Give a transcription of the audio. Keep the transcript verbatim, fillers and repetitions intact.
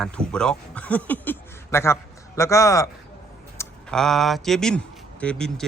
านถูกบดอก นะครับ แล้วก็ อ่าเจบิน เจบินเจ